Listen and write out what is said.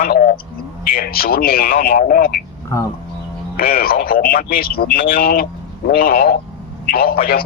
มันออก 701 เนาะหมอเนาะ ครับ เออ ของผมมันมี 01 16 6 ไปจัง